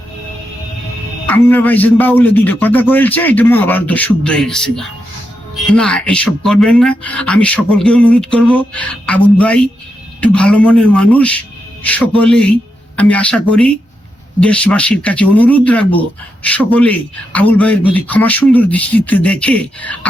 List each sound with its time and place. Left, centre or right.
1.3 s speech: centre